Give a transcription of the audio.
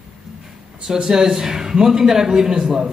So it says, one thing that I believe in is love.